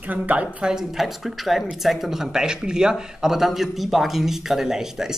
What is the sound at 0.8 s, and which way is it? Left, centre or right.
Speech, centre.